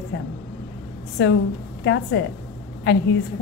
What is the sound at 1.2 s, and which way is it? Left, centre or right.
A woman's voice, left.